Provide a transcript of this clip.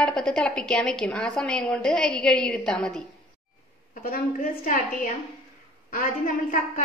അടുപ്പത്ത് തിളപ്പിക്കാൻ വെക്കും. ആ സമയം കൊണ്ട് അരി കഴുകിയെടുത്താൽ മതി. അപ്പോൾ നമുക്ക് സ്റ്റാർട്ട് ചെയ്യാം. ആദ്യം നമ്മൾ തക്കാളി.